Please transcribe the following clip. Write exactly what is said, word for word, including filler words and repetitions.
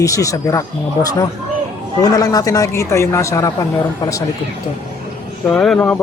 C sa Virac, mga boss, no. Una lang natin nakikita yung nasa harapan, meron pala sa likod to. So ayun mga